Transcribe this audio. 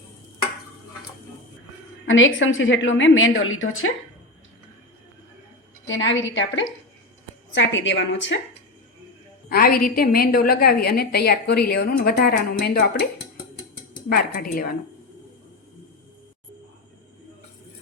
અને 1 ચમચી જેટલો મેં મેંદો લીધો છે, તેને આવી રીતે આપણે ચાટી દેવાનો છે. આવી રીતે મેંદો લગાવી અને તૈયાર કરી લેવાનું. વધારાનો મેંદો આપણે બહાર કાઢી લેવાનો.